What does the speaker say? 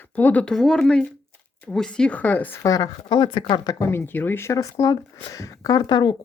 Плодотворний в усіх сферах. Але це карта коментуюча розклад. Карта року.